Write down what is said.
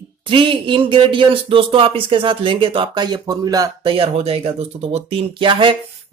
3 ingredients दोस्तों आप इसके साथ लेंगे तो आपका ये फॉर्मूला तैयार हो जाएगा दोस्तों। तो वो 3 क्या है?